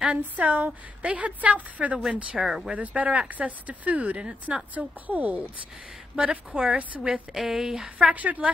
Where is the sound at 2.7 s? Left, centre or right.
Right.